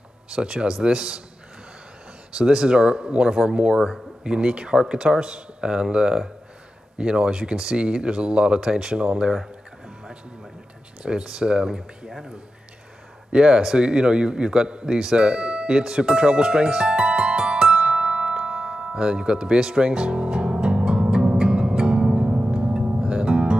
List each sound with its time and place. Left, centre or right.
0.3 s a man's voice: centre
2.3 s speech: centre
11.1 s a man's voice: centre
18.4 s music: centre